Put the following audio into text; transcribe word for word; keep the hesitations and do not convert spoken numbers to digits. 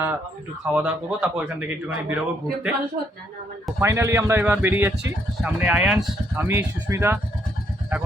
একটু খাওয়া দাওয়া করবো, তারপর এখান থেকে একটুখানি বেরোবো ঘুরতে। ফাইনালি আমরা এবার বেরিয়ে যাচ্ছি। সামনে আয়ান্স, আমি, সুস্মিতা। এখন।